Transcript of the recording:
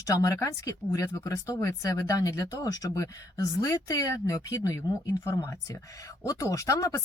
Що американський уряд використовує це видання для того, щоб злити необхідну йому інформацію. Отож, там написано.